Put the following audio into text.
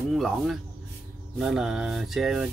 Cũng lõn á, nên là xe.